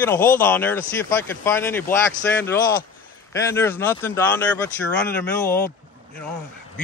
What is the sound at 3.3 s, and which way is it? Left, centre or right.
Speech, centre.